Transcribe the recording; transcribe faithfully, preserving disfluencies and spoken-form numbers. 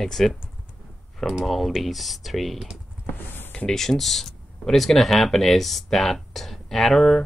Exit from all these three conditions. What is gonna happen is that adder.